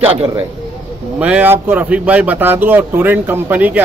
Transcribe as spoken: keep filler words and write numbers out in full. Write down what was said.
क्या कर रहे हैं? मैं आपको रफीक भाई बता दूं, और टोरेंट कंपनी के।